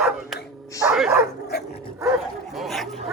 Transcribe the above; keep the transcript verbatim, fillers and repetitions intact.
Hey.